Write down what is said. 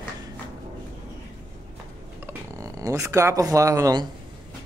Não escapa fácil, não.